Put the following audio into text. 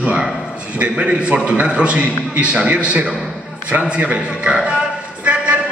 Noir, de Meryl Fortunat Rossi y Xavier Seron, Francia-Bélgica.